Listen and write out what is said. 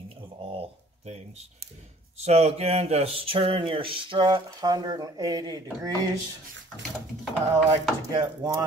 Of all things. So again, just turn your strut 180 degrees. I like to get one.